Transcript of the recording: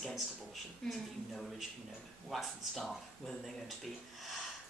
Against abortion, so that you know, right from the start whether they're going to be.